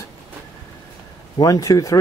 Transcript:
1, 2, 3.